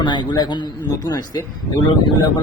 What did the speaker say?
না, এগুলো এখন নতুন আসছে। এগুলো।